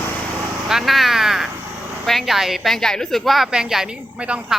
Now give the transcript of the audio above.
ด้านหน้า แปลงใหญ่แปลงใหญ่รู้สึกว่าแปลงใหญ่นี้ไม่ต้องท